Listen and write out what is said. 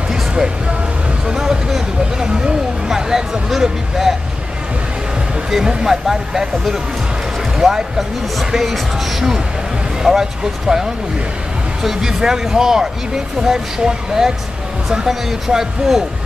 This way. So now what I'm gonna do, I'm gonna move my legs a little bit back. Okay, move my body back a little bit. Why? Because I need space to shoot. All right, to go to triangle here. So it'll be very hard. Even if you have short legs, sometimes when you try pull,